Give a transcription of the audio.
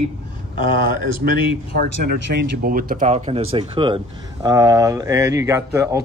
As many parts interchangeable with the Falcon as they could. And you got the